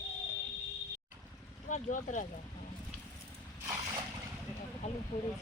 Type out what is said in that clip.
তোমার যত রাজা আলু পড়েছে।